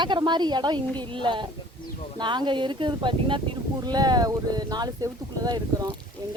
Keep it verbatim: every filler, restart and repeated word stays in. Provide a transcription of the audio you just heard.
பார்க்குற மாதிரி இடம் இங்கே இல்லை. நாங்கள் இருக்கிறது பார்த்தீங்கன்னா திருப்பூரில் ஒரு நாலு செவுத்துக்குள்ளே தான் இருக்கிறோம். எங்கள்.